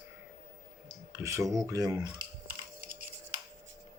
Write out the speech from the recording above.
Плюсову клему.